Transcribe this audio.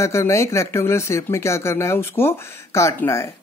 करना है, एक रेक्टेंगुलर शेप में क्या करना है, उसको काटना है।